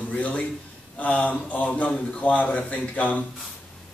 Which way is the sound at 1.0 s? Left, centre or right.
Left.